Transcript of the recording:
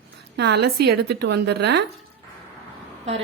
நான் அலசி எடுத்துட்டு வந்துடுறேன்.